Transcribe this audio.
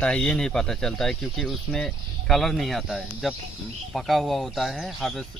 है ये नहीं पता चलता है, क्योंकि उसमें कलर नहीं आता है। जब पका हुआ होता है, हार्वेस्ट।